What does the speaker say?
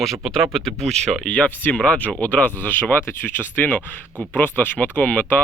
Може потрапити будь-що. І я всім раджу одразу зашивати цю частину просто шматком металу.